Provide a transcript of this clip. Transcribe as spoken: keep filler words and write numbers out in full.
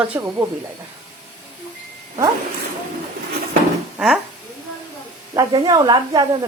ချစ်ကိုပို့ပေးလိုက်တာနော်ဟမ်လာကြညောင်လာပြတဲ့။